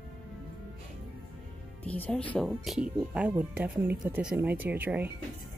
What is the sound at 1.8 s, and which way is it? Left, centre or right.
Speech, centre.